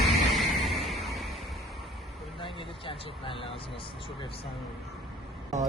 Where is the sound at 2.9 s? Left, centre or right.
Centre.